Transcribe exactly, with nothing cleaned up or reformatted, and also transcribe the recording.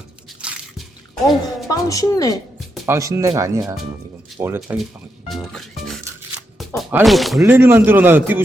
어우, 빵 쉽네. 빵 신내가 아니야. 이건 원래 딸기빵. 아니, 뭐 벌레를 만들어놔요, 띠부.